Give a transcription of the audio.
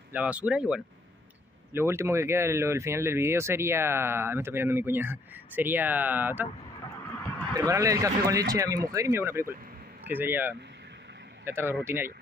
La basura y bueno. Lo último que queda del final del video sería... Me está mirando mi cuñada. Sería... prepararle el café con leche a mi mujer y mirar una película. Que sería la tarde rutinaria.